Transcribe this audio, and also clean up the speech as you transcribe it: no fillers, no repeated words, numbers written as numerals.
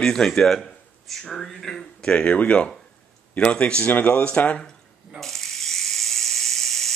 Do you think, Dad? Sure you do. Okay, here we go. You don't think she's going to go this time? No.